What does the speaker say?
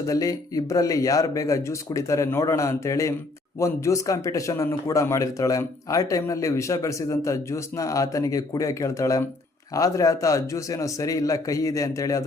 ಇಬ್ಬರಲ್ಲಿ ಯಾರು ಬೇಗ ಜ್ಯೂಸ್ ಕುಡಿತಾರೆ ನೋಡೋಣ ಅಂತೇಳಿ ಒಂದು ಜ್ಯೂಸ್ ಕಾಂಪಿಟೇಷನ್ ಅನ್ನು ಕೂಡ ಮಾಡಿರ್ತಾಳೆ. ಆ ಟೈಮ್ನಲ್ಲಿ ವಿಷ ಬೆರೆಸಿದಂಥ ಜ್ಯೂಸ್ನ ಆತನಿಗೆ ಕುಡಿಯೋಕೆ ಹೇಳ್ತಾಳೆ. ಆದರೆ ಆತ ಜ್ಯೂಸ್ ಏನೋ ಸರಿ ಇಲ್ಲ, ಕಹಿ ಇದೆ ಅಂತೇಳಿ.